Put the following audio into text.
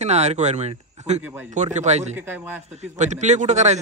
ना requirement. 4K पाहिजे. 4K पाहिजे. 4K काय असतं तीच. पण ते प्ले कुठं करायचं?